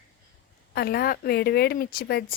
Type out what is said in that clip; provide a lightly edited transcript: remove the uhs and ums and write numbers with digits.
అలా వేడివేడి మిర్చి బజ్జీ.